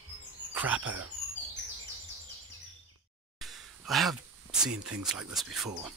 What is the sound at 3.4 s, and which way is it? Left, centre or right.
Speech, centre.